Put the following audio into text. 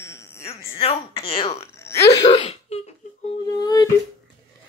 You're so cute. Hold on.